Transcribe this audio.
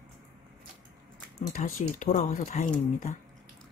다시 돌아와서 다행입니다.